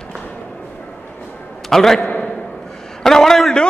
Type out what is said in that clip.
All right. And now what I will do,